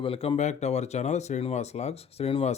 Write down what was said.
Welcome back to our channel Srinivas vlogs. Srinivas.